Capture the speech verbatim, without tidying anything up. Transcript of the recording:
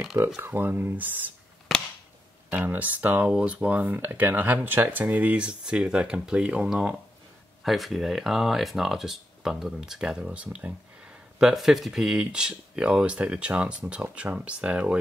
Book ones and a Star Wars one. Again, I haven't checked any of these to see if they're complete or not. Hopefully they are. If not, I'll just bundle them together or something. But fifty p each, you always take the chance on Top Trumps. They're always